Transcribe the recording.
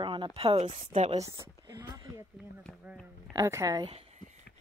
On a post that was... It might be at the end of the road. Okay.